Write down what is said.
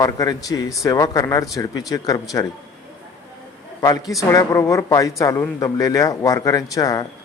वारकऱ्यांची सेवा करणार झेडपीचे कर्मचारी. पालखी सोहळ्याबरोबर पायी चालून दमलेल्या वारकऱ्यांच्या.